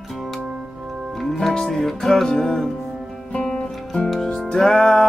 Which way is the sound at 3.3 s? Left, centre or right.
Centre.